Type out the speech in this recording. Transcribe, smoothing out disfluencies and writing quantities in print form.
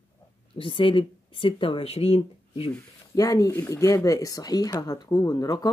أس سالب 26 جول. يعني الإجابة الصحيحة هتكون رقم.